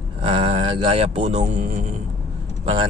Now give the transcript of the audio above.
Gaya po nung mga